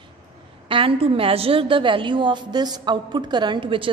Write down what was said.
And to measure the value of this output current, which